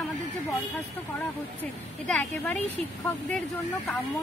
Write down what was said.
আমাদের যে বরখাস্ত করা হচ্ছে, এটা একেবারেই শিক্ষকদের জন্য কাম্য।